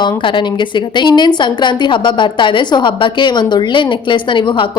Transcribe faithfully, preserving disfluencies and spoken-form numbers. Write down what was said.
Long ಹಾರ ನಿಮಗೆ ಸಿಗುತ್ತೆ. ಇನ್ನೇನ್ ಸಂಕ್ರಾಂತಿ ಹಬ್ಬ ಬರ್ತಾ ಇದೆ. ಸೊ ಹಬ್ಬಕ್ಕೆ ಒಂದೊಳ್ಳೆ ನೆಕ್ಲೆಸ್ ನ ನೀವು ಹಾಕೋ.